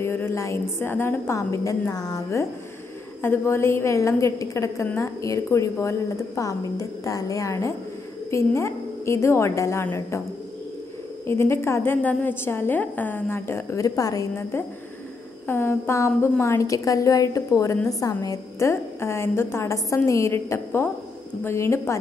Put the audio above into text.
ഒരു ലൈൻസ്, അതാണ് പാമ്പിന്റെ നാവ്. അതുപോലെ ഈ വെള്ളം കെട്ടിക്കിടക്കുന്ന ഈ ഒരു കുഴി പോലുള്ളത് പാമ്പിന്റെ തലയാണ്. പിന്നെ ഇത് ഉടലാണ് കേട്ടോ. ഇതിന്റെ കഥ എന്താണെന്ന് വെച്ചാൽ ഇവർ പറയുന്നത് പാമ്പ് മാണിക്യക്കല്ലുമായിട്ട് പോരുന്ന സമയത്ത് എന്തോ തടസ്സം നേരിട്ടപ്പോൾ വീണ്.